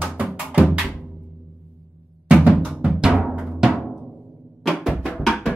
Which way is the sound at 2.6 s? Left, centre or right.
Right.